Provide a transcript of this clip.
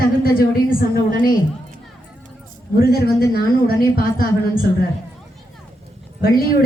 தகுந்த ஜோடின்னு சொன்ன உடனே முருகர் வந்து நானும் உடனே பார்த்தாகணும்னு சொல்றார். வள்ளியுடைய.